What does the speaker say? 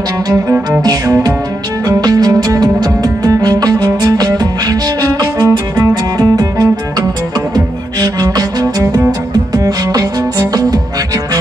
(no speech)